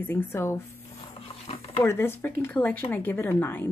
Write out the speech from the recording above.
So for this freaking collection, I give it a 9.